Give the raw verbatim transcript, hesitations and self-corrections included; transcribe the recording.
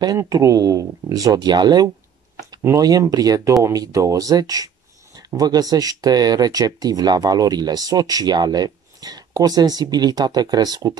Pentru Zodia Leu, noiembrie două mii douăzeci vă găsește receptiv la valorile sociale, cu o sensibilitate crescută.